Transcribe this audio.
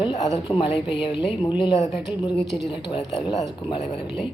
அதற்கும் மழை பெய்யவில்லை. முள் இல்லாத காட்டில் முருங்கை செடி நட்டு வளர்த்தார்கள். அதற்கும் மழை வரவில்லை.